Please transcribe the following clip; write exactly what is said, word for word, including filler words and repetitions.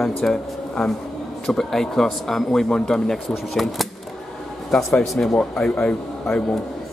To um, Tropic A class um, all-in-one Diamond X washing machine. That's very similar to what oh oh oh one.